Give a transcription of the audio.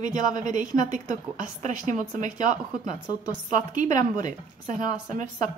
Viděla ve videích na TikToku a strašně moc jsem je chtěla ochutnat. Jsou to sladký brambory. Sehnala jsem je v.